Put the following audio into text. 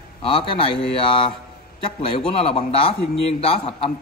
Đó, cái này thì chất liệu của nó là bằng đá thiên nhiên, đá thạch anh.